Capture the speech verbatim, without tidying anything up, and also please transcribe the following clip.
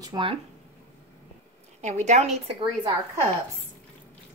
Each one. And we don't need to grease our cups.